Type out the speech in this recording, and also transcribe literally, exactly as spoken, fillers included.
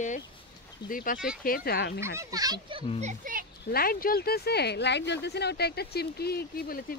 দুই পাশে ক্ষেত আর আমি হাঁটতেছি। লাইট জ্বলতেছে, লাইট জ্বলতেছে না, ওটা একটা চিমকি, কি বলে।